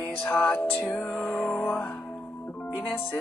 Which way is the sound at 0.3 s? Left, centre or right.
Left.